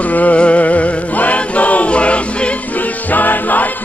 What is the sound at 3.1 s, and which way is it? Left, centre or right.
Music, left.